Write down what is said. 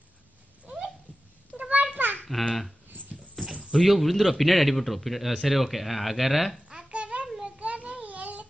இங்க பாருப்பா. ஆ, ஐயோ விழுந்துரும், பின்னாடி அடிபட்டுரும். பின்னாடி. சரி, ஓகே. அகர அகர முகர.